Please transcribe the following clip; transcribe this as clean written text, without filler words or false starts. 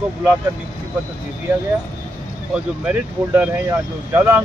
को बुलाकर नियुक्ति पत्र दे दिया गया और जो मेरिट होल्डर हैं या जो ज़्यादा।